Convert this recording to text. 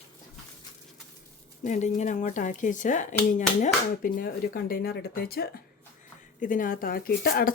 വേണ്ട, ഇങ്ങനെ അങ്ങോട്ടാക്കി വെച്ച് ഇനി ഞാൻ പിന്നെ ഒരു കണ്ടെയ്നർ എടുത്തേച്ച് ഇതിനകത്താക്കിയിട്ട്.